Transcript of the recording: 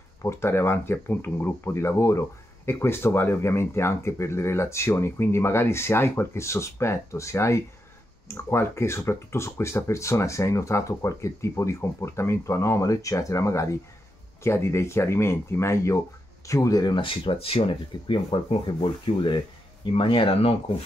portare avanti appunto un gruppo di lavoro, e questo vale ovviamente anche per le relazioni. Quindi magari se hai qualche sospetto, se hai qualche, soprattutto su questa persona, se hai notato qualche tipo di comportamento anomalo eccetera, magari chiedi dei chiarimenti. Meglio chiudere una situazione, perché qui è un qualcuno che vuol chiudere in maniera non